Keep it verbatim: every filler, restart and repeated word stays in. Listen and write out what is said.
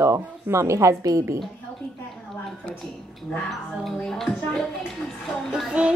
Mommy has baby. Healthy fat and a lot of protein. Wow. Absolutely. Well, Shonda, thank you so much.